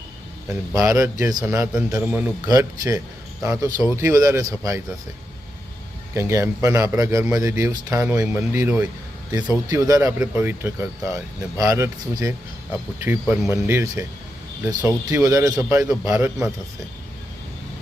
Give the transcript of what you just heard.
અને ભારત જે સનાતન ધર્મનું ઘર છે, ત્યાં તો સૌથી વધારે સફાઈ થશે, કેમ કે એમ પણ આપણા ઘરમાં જે દેવસ્થાન હોય, મંદિર હોય, તે સૌથી વધારે આપણે પવિત્ર કરતા હોય. ને ભારત શું છે? આ પૃથ્વી પર મંદિર છે, એટલે સૌથી વધારે સફાઈ તો ભારતમાં થશે.